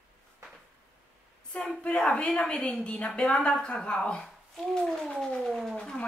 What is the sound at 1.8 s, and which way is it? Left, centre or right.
A woman's voice, left.